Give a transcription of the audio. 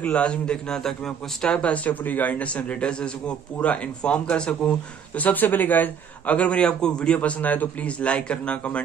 लाजमी देखना ताकि मैं आपको step by step पूरी guidance and details दे सकूँ, पूरा इन्फॉर्म कर सकूँ। तो सबसे पहले गाइस, अगर मेरी आपको वीडियो पसंद आए तो प्लीज लाइक करना, कमेंट।